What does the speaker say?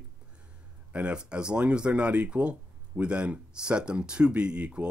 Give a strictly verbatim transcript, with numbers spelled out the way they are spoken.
And if as long as they're not equal, we then set them to be equal.